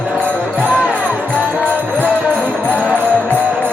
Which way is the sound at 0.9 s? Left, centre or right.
Right.